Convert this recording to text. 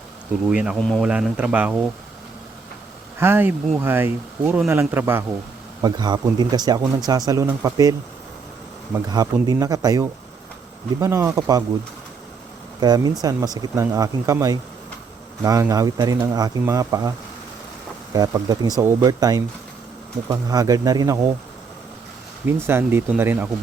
Tuluyan akong mawala ng trabaho. Hay buhay, puro na lang trabaho. Maghapon din kasi ako nagsasalo ng papel. Maghapon din nakatayo. Di ba nakakapagod? Kaya minsan masakit na ang aking kamay, nangangawit na rin ang aking mga paa. Kaya pagdating sa overtime, mukhang haggard na rin ako. Minsan dito na rin ako.